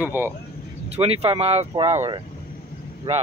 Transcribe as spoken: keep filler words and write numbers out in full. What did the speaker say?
twenty-five miles per hour. Route.